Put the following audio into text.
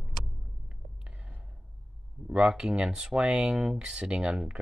Rocking and swaying, sitting on